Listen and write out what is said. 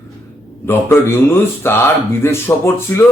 Doctor Yunus তার বিদেশ সফর ছিল।